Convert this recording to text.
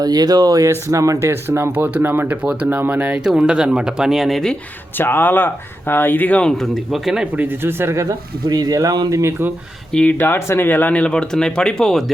ఏదో వేస్తున్నామంటే వేస్తున్నాం, పోతున్నామంటే పోతున్నాం అని అయితే ఉండదన్నమాట. పని అనేది చాలా ఇదిగా ఉంటుంది. ఓకేనా? ఇప్పుడు ఇది చూసారు కదా, ఇప్పుడు ఇది ఎలా ఉంది మీకు? ఈ డాట్స్ అనేవి ఎలా నిలబడుతున్నాయి, పడిపోవద్దు.